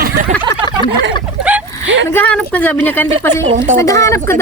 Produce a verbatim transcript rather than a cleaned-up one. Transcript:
Naghahanap ka, sabi niya, kandi pa si... Naghahanap ka.